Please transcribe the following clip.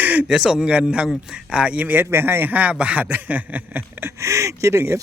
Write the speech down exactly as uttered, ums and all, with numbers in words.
เดี๋ยวส่งเงินทางอ่า E M S ไปให้ ห้า บาท คิดถึง